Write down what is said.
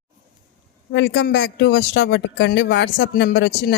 Welcome back to Vastra boutique అండి. WhatsApp number వచ్చి